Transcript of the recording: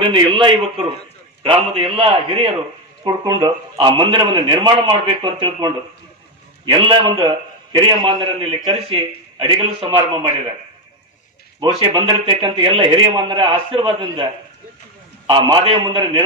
ಎಲ್ಲ ಯುವಕರು, ಗ್ರಾಮದ ಎಲ್ಲ ಹಿರಿಯರು ಕೂಡ್ಕೊಂಡು ಆ ಮಂದಿರವನ್ನು ನಿರ್ಮಾಣ ಮಾಡಬೇಕು ಅಂತ ತಿಳ್ಕೊಂಡು ಎಲ್ಲ ಒಂದು ಹಿರಿಯ ಮಾನ್ಯರನ್ನು ಇಲ್ಲಿ ಕರೆಸಿ ಅಡಿಗಲ್ಲು ಸಮಾರಂಭ ಮಾಡಿದ್ದಾರೆ. ಬಹುಶಃ ಬಂದಿರತಕ್ಕಂಥ ಎಲ್ಲ ಹಿರಿಯ ಮಾನ್ಯರ ಆಶೀರ್ವಾದದಿಂದ ಆ ಮಹಾದೇವ ಮಂದಿರ.